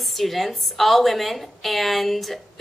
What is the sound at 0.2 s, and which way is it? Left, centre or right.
A woman's voice, centre.